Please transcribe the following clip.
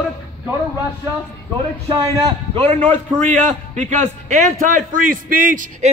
Go to Russia, go to China, go to North Korea, because anti-free speech is